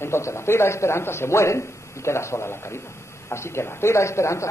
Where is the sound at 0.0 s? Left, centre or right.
Left.